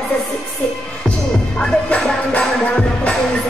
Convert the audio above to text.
A sip, sip, chew. I break it down, down, down like a thing.